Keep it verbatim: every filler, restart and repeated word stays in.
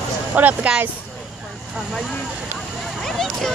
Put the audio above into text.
Hold up, guys.